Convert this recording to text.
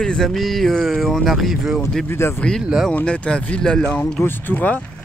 Les amis, on arrive au début d'avril, là, on est à Villa La Angostura.